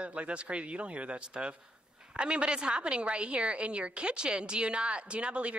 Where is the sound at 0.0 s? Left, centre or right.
Right.